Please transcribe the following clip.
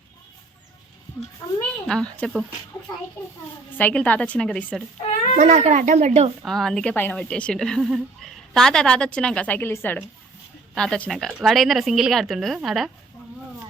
చెప్పు. సైకిల్ తాత వచ్చినాక తీస్తాడు. మన అక్కడ అడ్డం పడ్డావు. అందుకే పైన పెట్టేసిండు. తాత వచ్చినాక సైకిల్ ఇస్తాడు. తాత వచ్చినాక. వాడేందిరా సింగిల్గా ఆడుతుండు ఆడ.